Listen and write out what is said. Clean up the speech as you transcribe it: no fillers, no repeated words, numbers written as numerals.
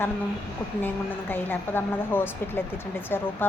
കുട്ടിനെയും കൊണ്ടൊന്നും കഴിയില്ല. അപ്പോൾ നമ്മളത് ഹോസ്പിറ്റലിൽ എത്തിയിട്ടുണ്ട്. ചെറുപ്പ.